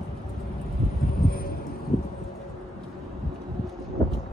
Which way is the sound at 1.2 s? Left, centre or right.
Left.